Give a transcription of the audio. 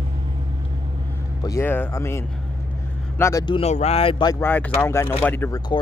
But yeah, I mean, I'm not gonna do no bike ride, because I don't got nobody to record.